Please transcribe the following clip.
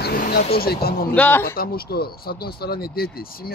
И у меня тоже эконом режим, потому что с одной стороны дети, семья.